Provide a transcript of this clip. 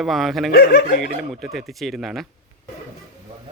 വാഹനങ്ങൾ നമുക്ക് വീടിന്റെ മുറ്റത്ത് എത്തിച്ചേരുന്നതാണ്.